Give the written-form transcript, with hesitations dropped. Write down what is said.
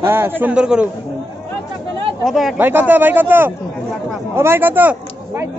হ্যাঁ সুন্দর গরু। ভাই কত? ভাই কত? ও ভাই কত?